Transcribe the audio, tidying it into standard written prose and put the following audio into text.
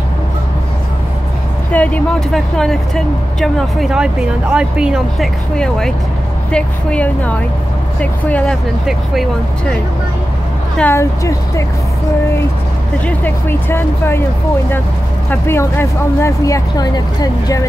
So the amount of X9, X10 Gemini 3s I've been on thick 308, thick 309, thick 311 and thick 312. Now just thick 3, so just thick 310, 13 and 14 then I've been on every X9, X10 Gemini.